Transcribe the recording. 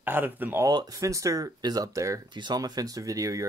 Out of them all, Finster is up there. If you saw my Finster video, you